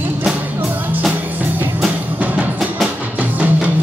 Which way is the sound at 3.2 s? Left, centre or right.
Centre.